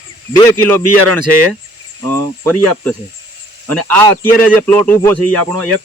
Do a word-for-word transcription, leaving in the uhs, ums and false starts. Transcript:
બે કિલો બિયારણ છે એ અ, પર્યાપ્ત છે. અને આ અત્યારે જે પ્લોટ ઊભો છે એ આપણો એક.